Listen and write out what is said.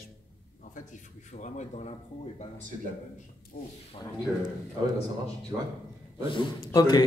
En fait, il faut vraiment être dans l'impro et balancer de la punch. Oh, Donc, Ah ouais, là ça marche. Tu vois? Ouais, de ouf. Ok.